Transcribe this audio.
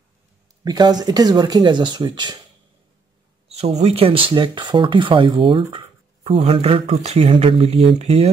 Because it is working as a switch. So we can select 45 volt, 200 to 300 milliampere.